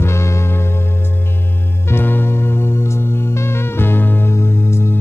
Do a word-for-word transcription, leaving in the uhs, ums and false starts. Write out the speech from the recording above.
(no speech)